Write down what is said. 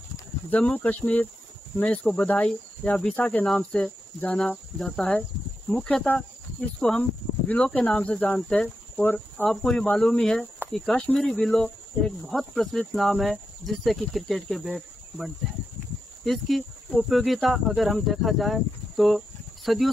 जम्मू कश्मीर में इसको बधाई या विसा के नाम से जाना जाता है। मुख्यतः इसको हम विलो के नाम से जानते हैं और आपको भी मालूम ही है कि कश्मीरी विलो एक बहुत प्रचलित नाम है जिससे कि क्रिकेट के बैट बनते हैं। इसकी उपयोगिता अगर हम देखा जाए तो सदियों।